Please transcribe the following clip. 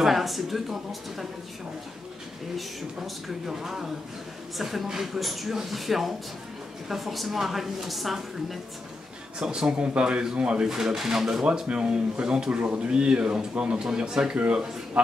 Voilà, c'est deux tendances totalement différentes. Et je pense qu'il y aura certainement des postures différentes, et pas forcément un ralliement simple, net. Sans comparaison avec la primaire de la droite, mais on présente aujourd'hui, en tout cas on entend dire ça, que